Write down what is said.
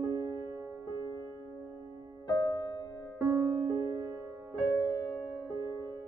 (no speech)